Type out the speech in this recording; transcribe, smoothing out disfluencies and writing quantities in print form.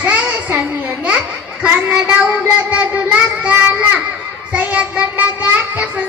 शामियान्यात खाना डावलं तर डुलात आला. सय्यद बंडाच्या.